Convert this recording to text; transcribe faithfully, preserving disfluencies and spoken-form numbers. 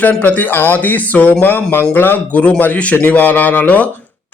Train ప్రతి ఆది, సోమ, మంగళ, గురు మరియు శనివారాలలో.